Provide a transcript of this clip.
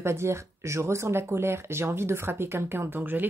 Pas dire je ressens de la colère, j'ai envie de frapper quelqu'un, donc je vais aller.